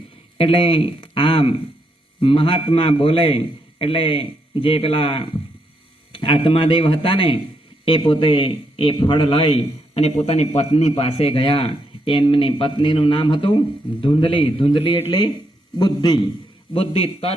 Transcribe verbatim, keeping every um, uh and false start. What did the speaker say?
એટલે આમ મહાત્મા બોલે એટલે જે પેલા આત્માદેવ હતા ને, એ પોતે એ ફળ લઈ અને પોતાની પત્ની પાસે ગયા. એમની પત્નીનું નામ હતું ધુંધલી. ધુંધલી એટલે બુદ્ધિ. બુદ્ધિ. તર્ક.